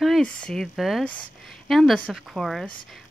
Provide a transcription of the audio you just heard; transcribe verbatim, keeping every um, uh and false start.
Guys, see this? And this, of course.